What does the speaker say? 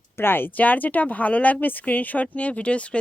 Price. যার যেটা ভালো লাগবে স্ক্রিনশট নিয়ে ভিডিও।